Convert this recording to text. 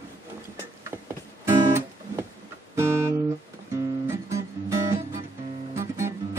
(no speech)